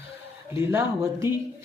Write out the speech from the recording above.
Lilavati.